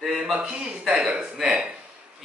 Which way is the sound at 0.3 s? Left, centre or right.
Right.